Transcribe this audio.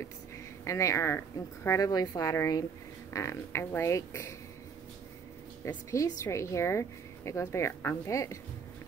And they are incredibly flattering. I like this piece right here. It goes by your armpit.